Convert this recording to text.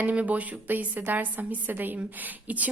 Kendimi boşlukta hissedersem hissedeyim. İçim.